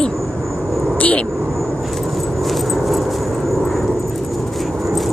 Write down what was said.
Get him.